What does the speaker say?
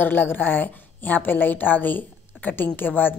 लग रहा है। यहाँ पे लाइट आ गई कटिंग के बाद।